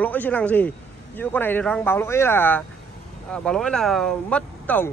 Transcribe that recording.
Lỗi chức năng gì? Như con này thì đang báo lỗi là mất tổng.